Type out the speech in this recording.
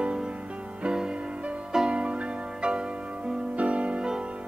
(no speech)